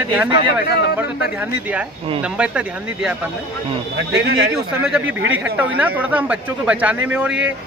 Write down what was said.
ध्यान नहीं दिया भाई साहब, नंबर तो इतना ध्यान नहीं दिया है, नंबर इतना ध्यान नहीं दिया अपन ने। लेकिन ये कि उस समय जब ये भीड़ इकट्ठा हुई ना, थोड़ा सा हम बच्चों को बचाने में और ये।